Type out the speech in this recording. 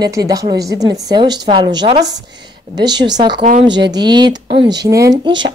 اللي دخلوا جديد ما تنساوش تفعلوا الجرس باش يوصلكم جديد ام جنان ان شاء.